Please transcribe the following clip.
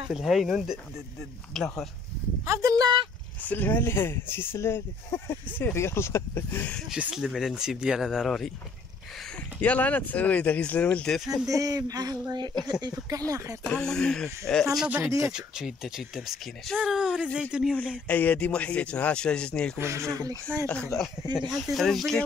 في الهاينون الآخر. عبد الله سلم عليه، شي سلم عليه، سير يلا شي سلم على النسيب ديالها ضروري. يلا أنا ويدا غيزلان ولدات عندي معاه الله يفك على خير. تهلا تهلا بعديك. تشيده تشيده مسكينه. ضروري زيتون يا ولاد. ايادي محيات. ها شو جاتني لكم أخضر. أنا جبت.